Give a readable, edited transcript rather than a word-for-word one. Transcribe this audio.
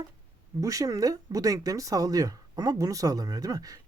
Bu şimdi bu denklemi sağlıyor. Ama bunu sağlamıyor, değil mi?